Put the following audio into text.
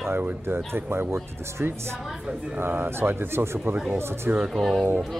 I would take my work to the streets. So I did social, political, satirical.